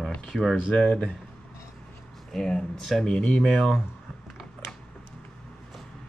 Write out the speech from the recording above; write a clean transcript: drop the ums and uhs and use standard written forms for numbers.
QRZ and send me an email.